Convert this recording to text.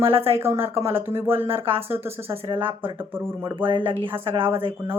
मलाच ऐकवणार का, मला तुम्ही बोलणार का, असं तसं सासऱ्याला अप्पर टप्पर उरमट बोलायला लागली. हा सगळा आवाज ऐकून.